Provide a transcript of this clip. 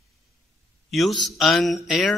Use an air